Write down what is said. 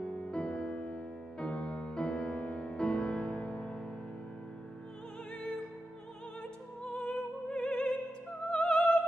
My heart all winter.